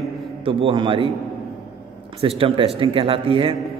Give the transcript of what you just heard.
तो वो हमारी सिस्टम टेस्टिंग कहलाती है।